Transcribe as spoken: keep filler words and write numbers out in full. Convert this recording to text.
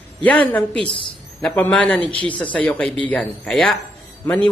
Yan ang peace na pamana ni Jesus sa iyo, kaibigan. Kaya, maniwala.